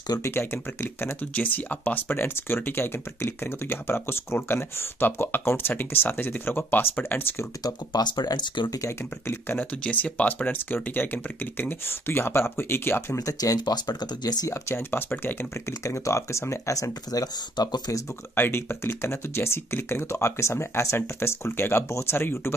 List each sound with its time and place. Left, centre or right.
0.2 s speech: left
1.3 s speech: left
7.6 s speech: left
9.3 s speech: left
9.8 s speech: centre; by 13.2 s left
13.2 s speech: left
14.7 s speech: left
15.8 s speech: left
18.3 s speech: left